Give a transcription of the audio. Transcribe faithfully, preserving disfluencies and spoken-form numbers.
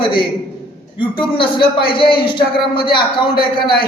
मध्ये युट्यूब नसलं पाहिजे, इंस्टाग्राममध्ये अकाउंट आहे का नाही.